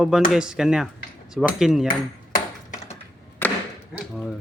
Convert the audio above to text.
Uban guys kanya. Si Joaquin yan. Oh.